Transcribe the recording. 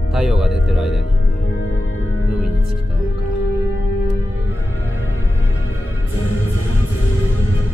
太陽が出てる間に海に着きたいから。